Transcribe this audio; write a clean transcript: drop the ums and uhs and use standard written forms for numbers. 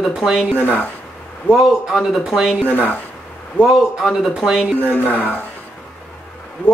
The plane, and then whoa, onto the plane, and then whoa, onto the plane, and then.